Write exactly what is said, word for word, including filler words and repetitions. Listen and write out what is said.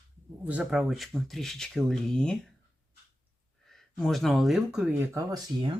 В заправочку трішечки олії. Можна оливкові, яка у вас є.